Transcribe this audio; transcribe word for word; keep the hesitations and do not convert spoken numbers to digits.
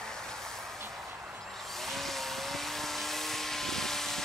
(no speech)